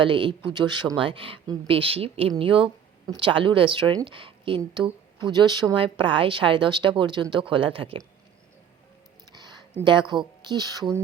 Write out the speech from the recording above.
এই পুজোর সময় বেশি, এমনিও চালু রেস্টুরেন্ট, কিন্তু পুজোর সময় প্রায় 10:30 পর্যন্ত খোলা থাকে। দেখো কি সুন্দর।